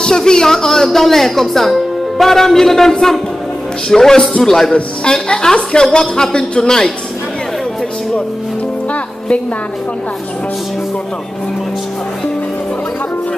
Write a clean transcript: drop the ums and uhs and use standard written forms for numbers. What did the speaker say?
Cheville dans l'air comme ça. Baaraam yi la doon samp. She always stood like this. And ask her what happened tonight. Ah, bég naa ne kontaan naa.